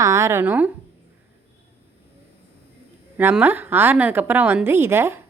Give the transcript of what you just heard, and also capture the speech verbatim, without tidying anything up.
ஆறணும். நம்ம ஆறுனதுக்கப்புறம் வந்து இதை.